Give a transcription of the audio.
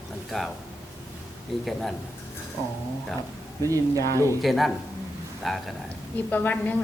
ท่านกล่าว นี่แค่นั้น อ๋อครับได้ยินยาย ลูกแค่นั้น ตาก็ได้ อีกประวัติหนึ่ง